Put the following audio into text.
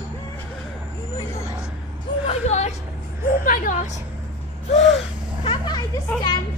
Oh my gosh. Oh my gosh. Oh my gosh. How about I just stand?